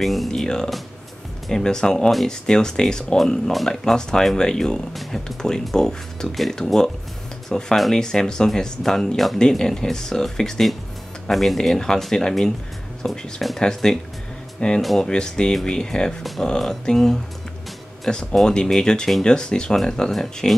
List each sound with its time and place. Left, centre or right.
0.0 s speech: centre
0.3 s speech: centre
18.3 s speech: centre